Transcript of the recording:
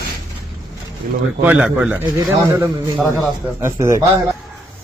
কয়লা কয়লা। আস্তে।